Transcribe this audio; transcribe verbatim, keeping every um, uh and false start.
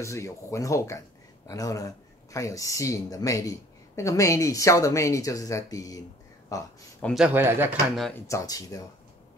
就是有浑厚感，然后呢，它有吸引的魅力，那个魅力，箫的魅力就是在低音啊。我们再回来再看呢，早期的。